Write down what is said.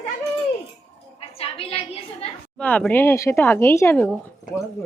বাবরে, সে তো আগেই যাবে গো।